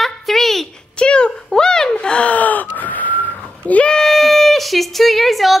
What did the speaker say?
3, 2, 1. Yay! She's 2 years old.